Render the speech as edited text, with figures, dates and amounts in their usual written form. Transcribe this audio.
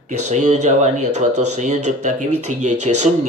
કે સંયોજાવાની અથવા તો સંયોજકતા કેવી થઈ જાય છે? શૂન્ય.